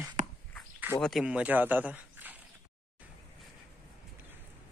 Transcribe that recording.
बहुत ही मज़ा आता था।